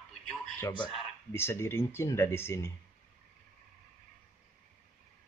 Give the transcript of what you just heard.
Coba bisa dirinci ndak di sini?